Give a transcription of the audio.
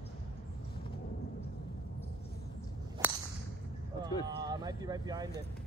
That's good. I might be right behind it.